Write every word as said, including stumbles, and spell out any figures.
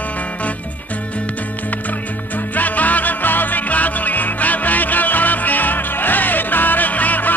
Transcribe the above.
Grandfather told me got to leave and take a lot of cash. Hey!